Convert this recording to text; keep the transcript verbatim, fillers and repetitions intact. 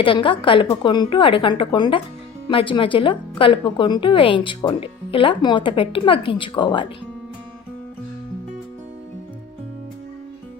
విధంగా కలుపుకుంటూ అడుగంటకుండా మధ్య మధ్యలో కలుపుకుంటూ వేయించుకోండి. ఇలా మూత పెట్టి మగ్గించుకోవాలి.